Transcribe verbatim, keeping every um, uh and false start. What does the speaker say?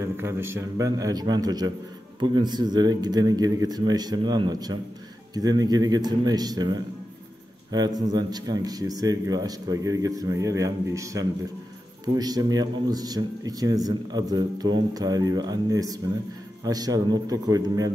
Değerli kardeşlerim, ben Ercüment Hoca. Bugün sizlere gideni geri getirme işlemini anlatacağım. Gideni geri getirme işlemi hayatınızdan çıkan kişiyi sevgi ve aşkla geri getirmeye yarayan bir işlemdir. Bu işlemi yapmamız için ikinizin adı, doğum tarihi ve anne ismini aşağıda nokta koyduğum yerlere